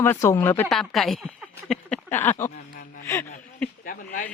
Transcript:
มาส่งเหรอไปตามไก่ เอา นั่นนั่นนั่นนั่นจับมันไว้